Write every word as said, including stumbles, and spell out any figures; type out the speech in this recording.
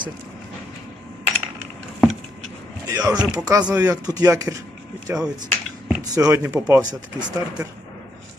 Я вже показував, як тут якір відтягується. Тут сьогодні попався такий стартер.